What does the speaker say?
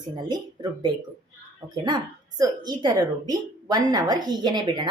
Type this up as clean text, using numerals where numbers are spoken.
ನಲ್ಲಿ ರುಬ್ಬಬೇಕು, ಓಕೆನಾ? ಸೊ ಈ ಥರ ರುಬ್ಬಿ 1 ಅವರ್ ಹೀಗೇನೆ ಬಿಡೋಣ.